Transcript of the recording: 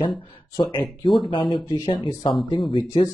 So acute malnutrition is something which is